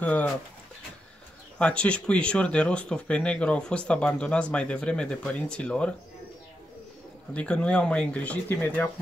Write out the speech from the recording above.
Că acești puișori de Rostov pe negru au fost abandonați mai devreme de părinții lor, adică nu i-au mai îngrijit imediat cum.